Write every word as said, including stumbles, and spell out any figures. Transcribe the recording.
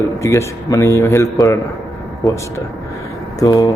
জিজ্ঞেস মানে হেল্প করে না ওয়াচটা। তো।